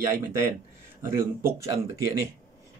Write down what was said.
យ៉ៃមែនទែនរឿងពុកឆ្អឹងត្រគាកនេះ។